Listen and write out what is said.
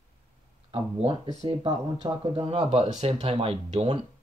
I want to say Battle on Takodana, but at the same time I don't.